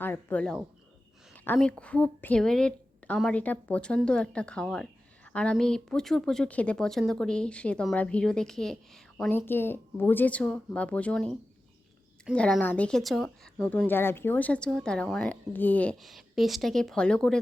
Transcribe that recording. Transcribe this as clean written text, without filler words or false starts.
আর পোলাও। আমি খুব ফেভারিট, আমার এটা পছন্দ একটা খাবার। আর আমি প্রচুর প্রচুর খেতে পছন্দ করি। সে তোমরা ভিডিও দেখে অনেকে বুঝেছো বা বোঝোনি, যারা না দেখেছো, নতুন যারা ভিউয়ার্স আছো তারা গিয়ে পেজটাকে ফলো করে।